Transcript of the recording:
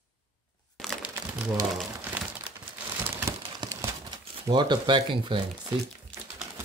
Wow, what a packing, friends. See.